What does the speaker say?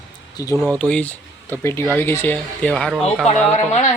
જે જૂનો હતો એ જ. તો પેટીઓ આવી ગઈ છે, તે હારવાનું કામ આ લોકો.